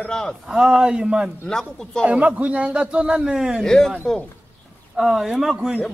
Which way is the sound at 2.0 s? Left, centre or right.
Right.